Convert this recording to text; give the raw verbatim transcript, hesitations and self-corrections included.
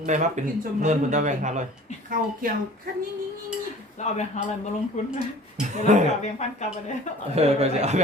ได้มาเป็นหมื่นพุ่นตะแบงค์ห้าร้อย เข่าเขียวขั้นนี้นี่นี่นี่ เราเอาแบงค์ห้าร้อยมาลงทุนเดี๋ยวเราเอาแบงค์พันกลับมาเลย เออก็จะเอา